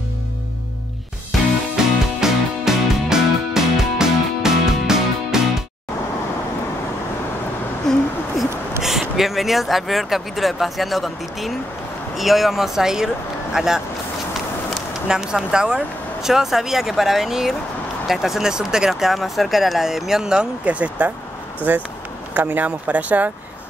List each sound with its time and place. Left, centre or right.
1.8 s music: centre
7.8 s a sound: centre
8.8 s speech: centre
21.7 s speech: right